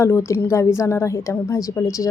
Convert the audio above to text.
चालू होतील, गावी जाणार आहे, त्यामुळे भाजीपाल्याची.